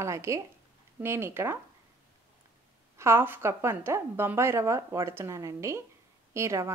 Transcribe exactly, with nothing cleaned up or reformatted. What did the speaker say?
అలాగే నేను ఇక్కడ హాఫ్ కప్ అంత బొంబాయి రవ్వ వాడుతున్నానండి. ఈ రవ్వ.